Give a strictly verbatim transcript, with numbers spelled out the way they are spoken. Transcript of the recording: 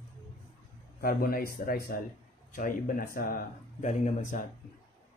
Carbonized rice hull, tsaka yung iba nasa galing naman sa